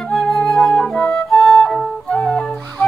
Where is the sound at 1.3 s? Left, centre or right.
Centre.